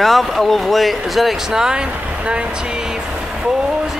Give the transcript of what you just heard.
Have a lovely ZX9 94, is